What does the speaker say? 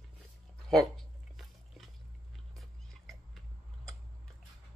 헉.